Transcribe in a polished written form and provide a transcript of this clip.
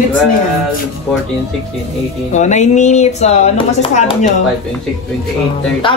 Minutes na yan. 12, 14, 16, 18, Oh, 9 minutes. Oh, anong masasabi nyo? 5, 26, 28, 30.